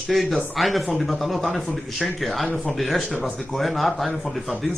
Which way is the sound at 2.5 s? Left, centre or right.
Left.